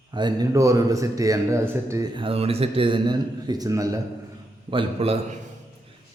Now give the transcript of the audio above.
അതിന്റെ ഡോറുകൾ സെറ്റ് ചെയ്യാനുണ്ട്. അതും കൂടി സെറ്റ് ചെയ്ത് കഴിഞ്ഞാൽ കിച്ചൺ നല്ല വലിപ്പമുള്ള.